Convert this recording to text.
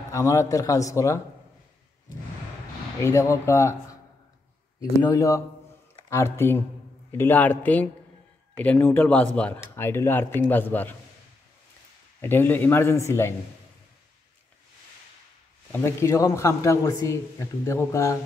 আমার হাতের কাজ করা। এই দেখউক্কা, এগুলো হইলো আর্থিং, এটা হইলো আর্থিং, এটা নিউট্রাল বাসবার, আর এটা হইলো আর্থিং বাসবার। এটা হইলো ইমার্জেন্সি লাইন। আমরা কীরকম কামটা করছি একটু দেখউক্কা।